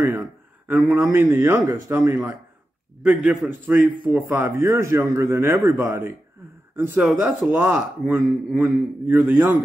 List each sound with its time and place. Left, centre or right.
0.0 s a man's voice: right
3.0 s a man's voice: centre
3.4 s a man's voice: right
6.8 s speech: right